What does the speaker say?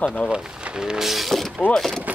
長い。へえ。うまい。